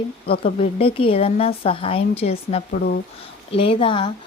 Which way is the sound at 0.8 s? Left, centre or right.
Centre.